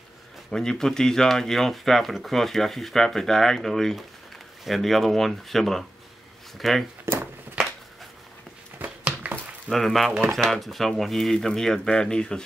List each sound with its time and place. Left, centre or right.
0.5 s speech: centre
8.7 s a sound: right
9.7 s speech: centre